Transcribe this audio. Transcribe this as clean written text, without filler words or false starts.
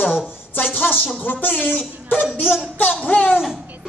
在他上课爬锻炼功夫。